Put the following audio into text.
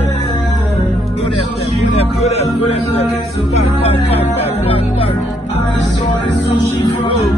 Go there, go there, go there, go there. Back, back, back, back, back, back.